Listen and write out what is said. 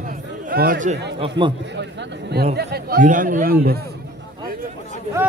Hoji Rahmat. Yurak urang bor.